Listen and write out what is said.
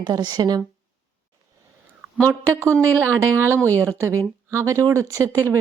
ദർശനം. മൊട്ടക്കുന്നിൽ അടയാളം ഉയർത്തുവിൻ, അവരോടുച്ചത്തിൽ.